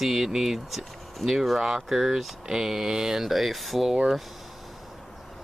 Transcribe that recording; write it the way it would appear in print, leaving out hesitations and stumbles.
See, it needs new rockers and a floor.